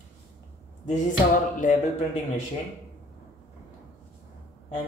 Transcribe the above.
This is our label printing machine, and